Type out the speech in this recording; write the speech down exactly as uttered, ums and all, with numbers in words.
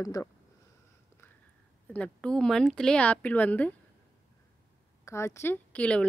வந்துடும். இந்த two மந்த்லேயே apple வந்து காய்ச்சி கீழே விழு.